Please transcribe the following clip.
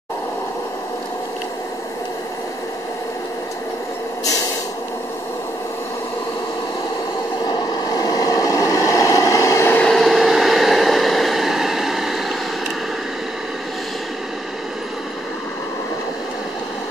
(no speech)